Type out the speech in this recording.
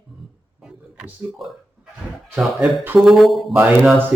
이렇게 쓸 거예요. 자, f 마이너스.